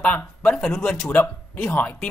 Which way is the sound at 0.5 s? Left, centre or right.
Centre.